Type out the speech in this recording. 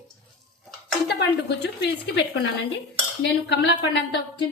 చింతపండు గుజ్జు పీసుకి పెట్టుకున్నానండి. నేను కమలా పండు అంత.